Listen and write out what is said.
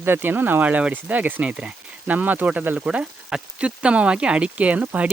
ಪದ್ಧತಿಯನ್ನು ನಾವು ಅಳವಡಿಸಿದ ಹಾಗೆ ಸ್ನೇಹಿತರೆ, ನಮ್ಮ ತೋಟದಲ್ಲೂ ಕೂಡ ಅತ್ಯುತ್ತಮವಾಗಿ ಅಡಿಕೆಯನ್ನು.